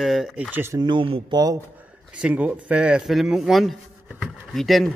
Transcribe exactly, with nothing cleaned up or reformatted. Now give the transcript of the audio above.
Uh, it's just a normal bowl, single filament one. You then